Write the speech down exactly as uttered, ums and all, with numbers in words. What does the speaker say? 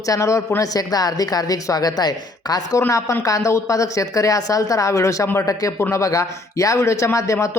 चॅनलवर पुन्हा एकदा हार्दिक हार्दिक स्वागत आहे. खास करून आपण कांदा उत्पादक शेतकरी असाल तर हा व्हिडिओ शंभर टक्के पूर्ण बघा. या व्हिडिओच्या माध्यमातून.